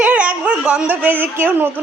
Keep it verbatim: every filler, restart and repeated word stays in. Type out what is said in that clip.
একবার গন্ধ পেয়েছে কেউ নতুন।